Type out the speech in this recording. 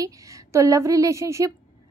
तो love relationship.